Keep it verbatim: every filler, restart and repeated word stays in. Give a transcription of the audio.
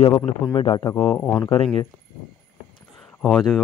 आप अपने फ़ोन में डाटा को ऑन करेंगे और जो।